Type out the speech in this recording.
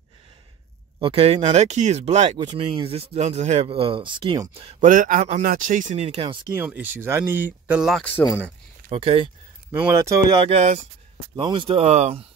Okay, now that key is black, which means this doesn't have a skim. But I'm not chasing any kind of skim issues. I need the lock cylinder. Okay, remember what I told y'all guys? Long as the